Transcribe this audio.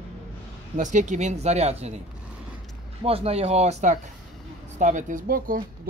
Наскільки він заряджений. Можна його ось так ставити збоку.